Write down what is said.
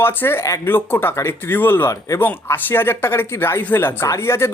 আছে 1 লক্ষ টাকার একটি রিভলভার এবং 80,000 টাকার একটি রাইফেল আছে। গাড়ি আছে।